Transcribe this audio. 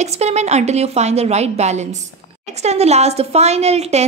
Experiment until you find the right balance. Next and the last, the final 10